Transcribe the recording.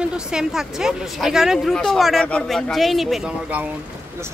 কিন্তু সেম থাকছে, এই কারণে দ্রুত অর্ডার করবেন যেই নেবেন। গাউন।